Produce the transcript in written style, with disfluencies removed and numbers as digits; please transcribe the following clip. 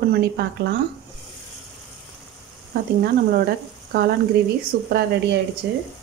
Open பண்ணி பார்க்கலாம். பார்த்திங்கன்னா நம்மளோட காளான் கிரேவி சூப்பராக ரெடி ஆயிடுச்சு.